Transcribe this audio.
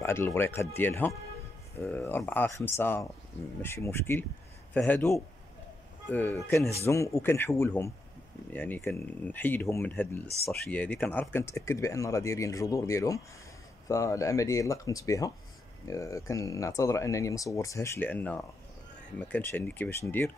بعض الوريقات ديالها، 4 5 ماشي مشكل. فهادو كنهزهم وكنحولهم، يعني كنحيدهم من هاد ال sachet هادي، كنعرف كنتاكد بان راه دايرين الجذور ديالهم. فالعملية اللي قمت بها كنعتذر انني ما صورتهاش لأن ما كانش عندي كيفاش ندير.